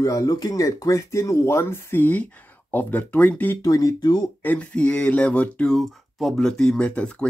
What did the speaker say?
We are looking at question 1C of the 2022 NCEA Level 2 Probability Methods.